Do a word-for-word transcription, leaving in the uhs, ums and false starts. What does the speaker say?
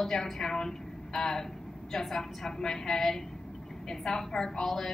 Downtown, uh, just off the top of my head, in South Park, Olive.